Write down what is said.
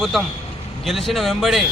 ప్రభుత్వం గెలిచిన వెంబడే.